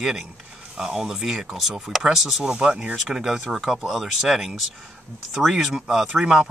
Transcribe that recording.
Getting on the vehicle. So if we press this little button here, it's going to go through a couple of other settings. 3 mile per